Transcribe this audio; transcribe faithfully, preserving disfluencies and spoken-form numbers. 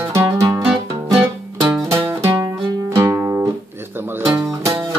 Esta más.